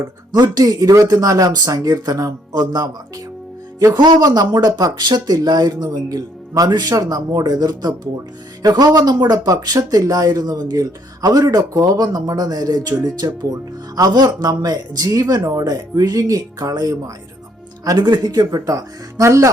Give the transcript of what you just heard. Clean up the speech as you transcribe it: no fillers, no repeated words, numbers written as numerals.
124-ാം സങ്കീർത്തനം 1-ാം വാക്യം. യഹോവ നമ്മുടെ പക്ഷത്തില്ലായിരുന്നുവെങ്കിൽ മനുഷ്യർ നമ്മോട് എതിർത്തപ്പോൾ, യഹോവ നമ്മുടെ പക്ഷത്തില്ലായിരുന്നുവെങ്കിൽ അവരുടെ കോപം നമ്മുടെ നേരെ ജ്വലിച്ചപ്പോൾ അവർ നമ്മെ ജീവനോടെ വിഴുങ്ങി കളയുമായിരുന്നു. അനുഗ്രഹിക്കപ്പെട്ട നല്ല